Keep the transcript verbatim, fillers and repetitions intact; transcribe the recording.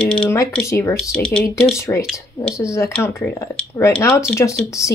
To microsieverts, aka dose rate. This is the count rate. Right now it's adjusted to C.